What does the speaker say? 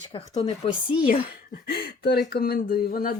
Хто не посіяв, то рекомендую. Вона